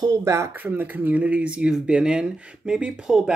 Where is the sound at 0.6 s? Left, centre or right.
Right.